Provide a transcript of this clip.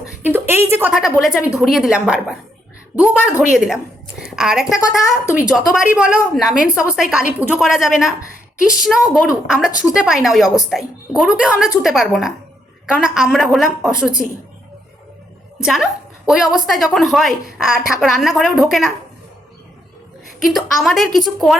কিন্তু এই যে কথাটা বলেছে আমি ধরিয়ে দিলাম, বারবার দুবার ধরিয়ে দিলাম। আর একটা কথা, তুমি যতবারই বলো না মেন্স অবস্থায় কালী পুজো করা যাবে না, কৃষ্ণ গরু আমরা ছুতে পাই না ওই অবস্থায়, গরুকেও আমরা ছুতে পারবো না, কারণ আমরা হলাম অসুচি। জানো ওই অবস্থায় যখন হয় আর রান্নাঘরেও ঢোকে না, কিন্তু আমাদের কিছু করার।